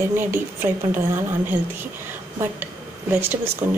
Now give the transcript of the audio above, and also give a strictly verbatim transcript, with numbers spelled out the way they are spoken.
ஏற்கனவே deep fry பண்ணுறதுனால unhealthy. But vegetables கொஞ்சம்.